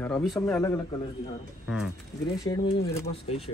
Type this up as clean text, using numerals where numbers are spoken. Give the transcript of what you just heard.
अभी सब मैं अलग अलग कलर दिखा रहा हूँ। ग्रे शेड में भी मेरे पास कई शेड।